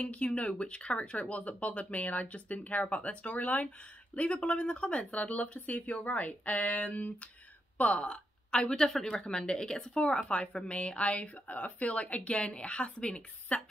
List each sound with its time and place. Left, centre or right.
0.0 s speech: left
4.1 s a woman's voice: left